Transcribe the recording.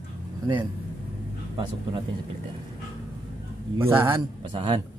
Ano yan? Pasok to natin sa filter. Basahan. Basahan.